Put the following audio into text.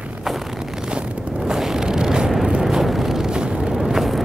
(no speech)